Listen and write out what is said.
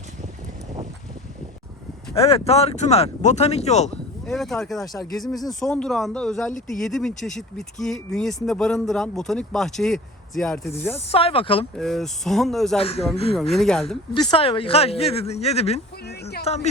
Evet, Tarık Tümer, Botanik Yol. Evet arkadaşlar, gezimizin son durağında özellikle 7000 çeşit bitkiyi bünyesinde barındıran botanik bahçeyi ziyaret edeceğiz. Say bakalım. Son özellikle ben bilmiyorum, yeni geldim. Bir say bakayım. Kaç? 7 bin. Tam bir.